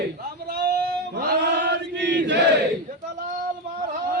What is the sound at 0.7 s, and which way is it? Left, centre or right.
Chant, right.